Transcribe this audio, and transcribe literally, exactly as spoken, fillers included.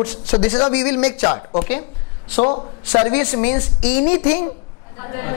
So this is how we will make chart. Okay. So service means anything.